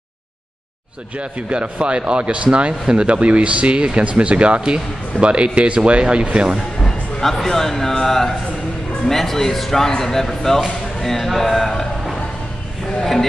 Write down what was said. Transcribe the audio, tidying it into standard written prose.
So Jeff, you've got a fight August 9th in the WEC against Mizugaki. About 8 days away. How are you feeling? I'm feeling mentally as strong as I've ever felt, and conditioned.